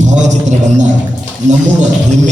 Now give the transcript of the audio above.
ಭಾವಚಿತ್ರವನ್ನು ನಮ್ಮೂರ ಹೆಮ್ಮೆ.